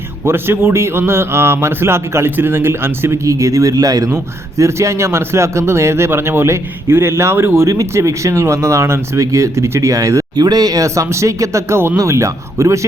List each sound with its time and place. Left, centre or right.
0.3 s speech: right
10.3 s speech: right